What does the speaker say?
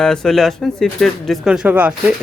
চলে আসবেন, chief rate discount সবে আসলে।